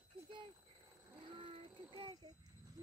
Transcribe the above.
Together.